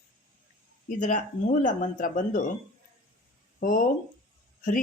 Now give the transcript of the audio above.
ಇದರ ಮೂಲ ಮಂತ್ರ ಬಂದು ಓಂ. ಹ್ರೀ.